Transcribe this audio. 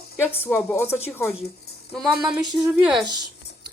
Jak słabo, o co ci chodzi? No mam na myśli, że wiesz.